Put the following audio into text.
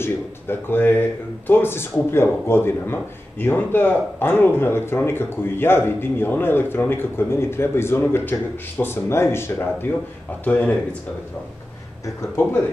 Život. Dakle, to vam se skupljalo godinama i onda analogna elektronika koju ja vidim je ona elektronika koja meni treba iz onoga što sam najviše radio, a to je energetska elektronika. Dakle, pogledaj.